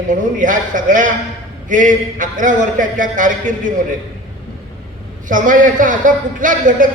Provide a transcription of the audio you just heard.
म्हणून ह्या सगळ्या जे 11 वर्षाच्या कारकिर्दीमध्ये समाजाचा असा कुठलाच घटक.